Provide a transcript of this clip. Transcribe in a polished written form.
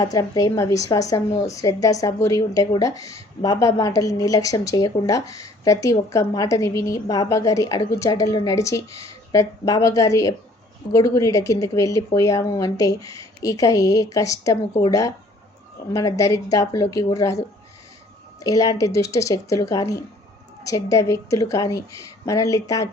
మాత్రం ప్రేమ, విశ్వాసము, శ్రద్ధ, సబూరి ఉంటే కూడా బాబా మాటల్ని నిర్లక్ష్యం చేయకుండా ప్రతి ఒక్క మాటని విని బాబాగారి అడుగుజాడల్లో నడిచి బాబాగారి గొడుగు నీడ కిందకి వెళ్ళిపోయాము అంటే ఇక ఏ కష్టము కూడా మన దరిదాపులోకి కూడా రాదు. ఎలాంటి దుష్ట శక్తులు కానీ చెడ్డ వ్యక్తులు కానీ మనల్ని తాకి.